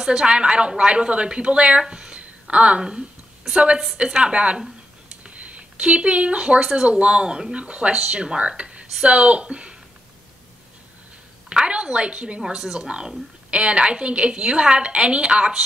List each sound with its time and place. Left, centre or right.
0.0 s a woman's voice: centre
11.4 s a woman's voice: right
12.4 s a woman's voice: centre